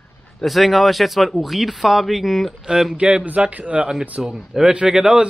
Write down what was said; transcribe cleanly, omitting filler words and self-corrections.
Deswegen habe ich jetzt mal einen urinfarbigen gelben Sack angezogen. Damit wir genau